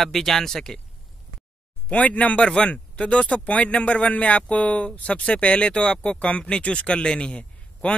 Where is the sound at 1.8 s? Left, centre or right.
Left.